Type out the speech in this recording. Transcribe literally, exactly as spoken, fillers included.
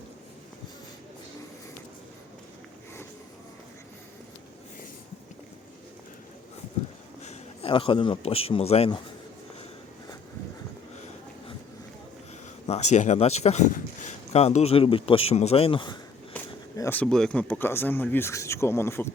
Виходимо на площу музейну. У нас є глядачка, яка дуже любить площу музейну. І особливо, як ми показуємо Львівську свічкову мануфактуру.